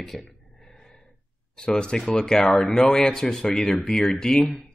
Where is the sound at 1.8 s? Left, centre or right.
Centre.